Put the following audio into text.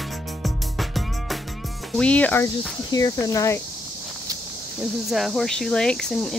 We are just here for the night. This is Horseshoe Lakes in